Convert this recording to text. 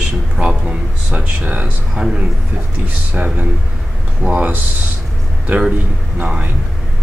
Problem such as 157 plus 39.